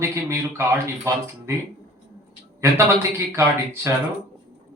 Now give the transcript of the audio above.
మీరు కార్డు ఇవ్వాల్సింది, ఎంతమందికి కార్డు ఇచ్చారు?